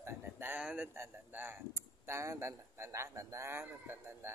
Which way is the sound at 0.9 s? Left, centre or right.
Right.